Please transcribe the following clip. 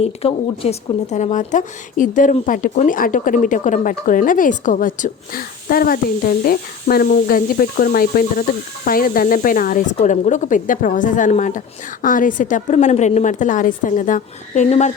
నీట్గా ఊడ్చేసుకున్న తర్వాత ఇద్దరం పట్టుకొని అటొకరం ఇటొకరం పట్టుకొని అయినా వేసుకోవచ్చు. తర్వాత ఏంటంటే మనము గంజి పెట్టుకోవడం అయిపోయిన తర్వాత పైన దండం పైన ఆరేసుకోవడం కూడా ఒక పెద్ద ప్రాసెస్ అనమాట. ఆరేసేటప్పుడు మనం రెండు మడతలు ఆరేస్తాం కదా, రెండు మడతలు.